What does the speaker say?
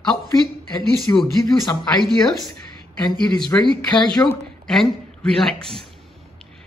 outfit. At least it will give you some ideas, and it is very casual and relaxed.